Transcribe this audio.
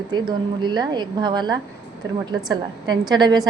होते, दोन मुलीला एक भावाला. तर म्हटलं चला त्यांच्या डब्यासाठी.